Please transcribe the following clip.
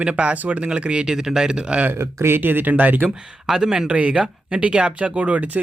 പിന്നെ പാസ്വേഡ് നിങ്ങൾ ക്രിയേറ്റ് ചെയ്തിട്ടുണ്ടായിരിക്കും, അതും എന്റർ ചെയ്യുക. എന്നിട്ട് ഈ ക്യാപ്ച കോഡ് അടിച്ച്.